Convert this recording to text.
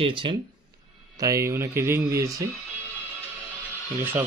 চেয়েছেন, তাই ওনাকে রিং দিয়েছি। এগুলো সব।